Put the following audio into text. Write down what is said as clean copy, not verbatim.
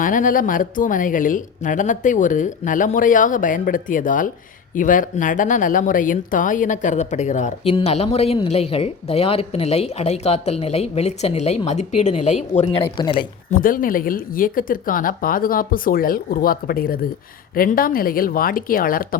மனநல மருத்துவமனைகளில் நடனத்தை ஒரு நலமுறையாக பயன்படுத்தியதால் இவர் நடன நலமுறையின் தாய் என கருதப்படுகிறார். இந்நலமுறையின் நிலைகள்: தயாரிப்பு நிலை, அடைகாத்தல் நிலை, வெளிச்ச நிலை, மதிப்பீடு நிலை, ஒருங்கிணைப்பு நிலை. முதல் நிலையில் இயக்கத்திற்கான பாதுகாப்பு சூழல் உருவாக்கப்படுகிறது. இரண்டாம் நிலையில் வாடிக்கையாளர் தம்.